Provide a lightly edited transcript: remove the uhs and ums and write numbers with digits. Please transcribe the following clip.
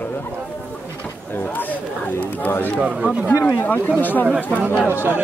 Evet, İbrahim. Abi girmeyin arkadaşlar lütfen.